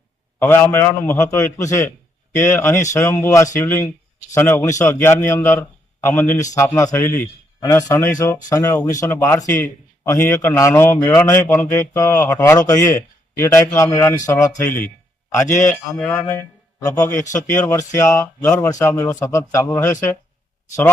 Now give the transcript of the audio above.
હવે આ મેળાનું મહત્વ એટલું છે કે અહીં સ્વયંભૂ આ શિવલિંગ સને 1911ની અંદર આ મંદિરની સ્થાપના થયેલી અને સને 1912થી અહીં એક નાનો મેળો નહીં પરંતુ એક હટવાડો કહીએ એ ટાઈપના આ મેળાની શરૂઆત થયેલી. આજે આ મેળાને લગભગ 113 વર્ષથી આ દર વર્ષે આ મેળો સતત ચાલુ રહે છે. શરૂઆત.